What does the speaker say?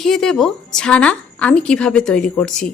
দেখিয়ে দেব ছানা আমি কিভাবে তৈরি করছি।